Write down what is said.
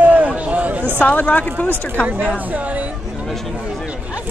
The solid rocket booster coming down.